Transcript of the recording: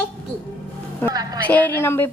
சரி, நம்ம.